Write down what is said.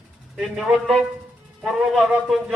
ही निवडणूक पूर्व भागातून.